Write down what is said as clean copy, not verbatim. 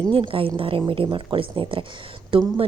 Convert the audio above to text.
ತೆಂಗಿನಕಾಯಿಂದ remedy ಮಾಡ್ಕೊಳ್ಳಿ ಸ್ನೇಹಿತರೆ. ತುಂಬ.